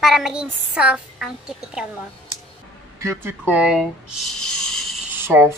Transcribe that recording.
Para maging soft ang cuticle mo. Cuticle soft.